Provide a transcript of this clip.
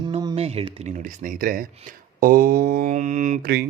ಇನ್ನೊಮ್ಮೆ ಹೇಳ್ತೀನಿ ನೋಡಿ ಸ್ನೇಹಿತರೆ, ಓಂ ಕ್ರೀಂ.